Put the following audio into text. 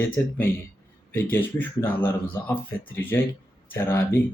Etmeyi ve geçmiş günahlarımızı affettirecek teravih.